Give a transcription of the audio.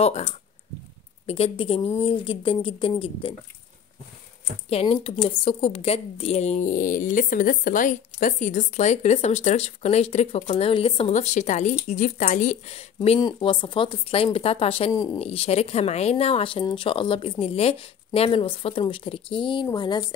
رائع بجد، جميل جدا جدا جدا. يعني انتوا بنفسكم بجد، يعني اللي لسه ما داس like بس يدوس like، ولسه ما اشتركش في القناة يشترك في القناة، واللي لسه ما ضافش تعليق يضيف تعليق من وصفات السلايم بتاعته عشان يشاركها معانا، وعشان ان شاء الله بإذن الله نعمل وصفات المشتركين.